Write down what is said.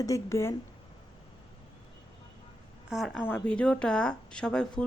দেখবেন। আর আমার ভিডিওটা সবাই ফুল।